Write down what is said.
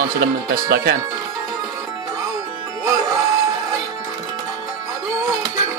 Answer them as best as I can.